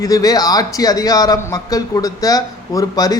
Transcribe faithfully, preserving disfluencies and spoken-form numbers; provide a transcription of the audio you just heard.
இதுவே ஆட்சி அதிகாரம் மக்கள் கொடுத்த ஒரு பரிசு.